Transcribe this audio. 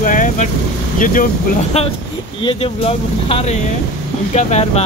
है, बट ये जो ब्लॉग बना रहे हैं उनका पैर बाहर।